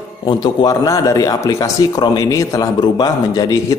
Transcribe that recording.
Untuk warna dari aplikasi Chrome ini telah berubah menjadi hitam.